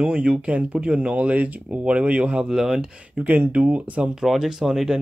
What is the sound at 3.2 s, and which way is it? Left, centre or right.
Speech, right.